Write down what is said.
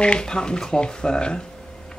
Old pattern cloth there.